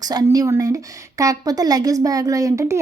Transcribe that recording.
అన్నీ ఉన్నాయండి. కాకపోతే లగేజ్ బ్యాగ్లో ఏంటంటే.